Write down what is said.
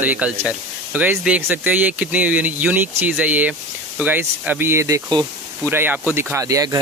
ये कल्चर। तो गाइस देख सकते हो ये कितनी यूनिक चीज़ है ये। तो गाइस अभी ये देखो पूरा ही आपको दिखा दिया है घर।